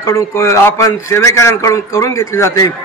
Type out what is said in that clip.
कडून आपण सेवेकरांकडून करून घेतली जाते.